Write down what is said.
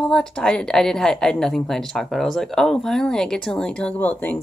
A lot to I had nothing planned to talk about. I was like, oh, finally I get to like talk about things.